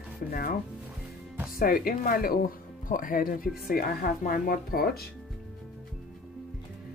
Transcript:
For now. So in my little pothead, and if you can see, I have my Mod Podge.